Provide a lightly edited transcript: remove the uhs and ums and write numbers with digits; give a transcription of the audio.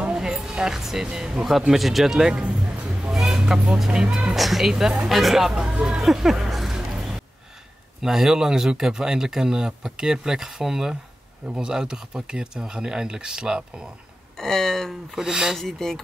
Ik heb echt zin in. Hoe gaat het met je jetlag? Kapot, vriend. Ik moet echt eten en slapen. Na heel lang zoeken hebben we eindelijk een parkeerplek gevonden. We hebben onze auto geparkeerd en we gaan nu eindelijk slapen, man. En voor de mensen die denken,